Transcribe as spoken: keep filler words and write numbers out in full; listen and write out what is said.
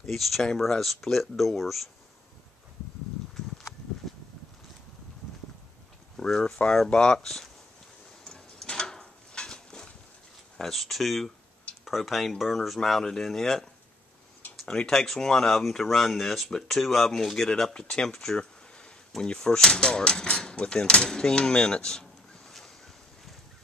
Each chamber has split doors. Rear firebox has two propane burners mounted in it. Only takes one of them to run this, but two of them will get it up to temperature when you first start within fifteen minutes.